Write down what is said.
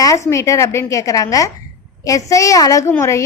Dash metre அப்படின்னு கேட்குறாங்க. SI அலகு முறையில்.